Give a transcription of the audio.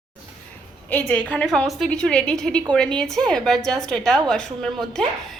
এই যে এখানে সমস্ত কিছু রেডি টেডি করে নিয়েছে, এবার জাস্ট এটা ওয়াশরুমের মধ্যে।